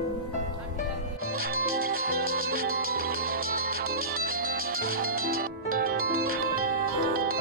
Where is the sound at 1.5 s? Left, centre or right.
Right.